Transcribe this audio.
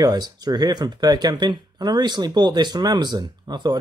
Guys, Drew here from Prepared Camping, and I recently bought this from Amazon. I thought I'd